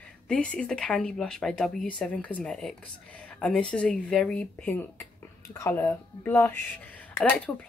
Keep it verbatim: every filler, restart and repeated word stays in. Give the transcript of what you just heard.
This is the Candy Blush by W seven Cosmetics, and this is a very pink colour blush. I like to apply